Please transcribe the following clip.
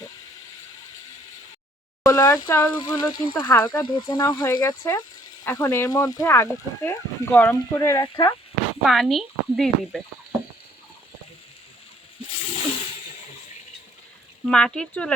পোলাওয়ের চাউলগুলো কিন্তু হালকা ভেজে নেওয়া হয়ে গেছে। এখন এর মধ্যে আগে থেকে গরম করে রাখা পানি দিয়ে দিবে। মাটির চুলা।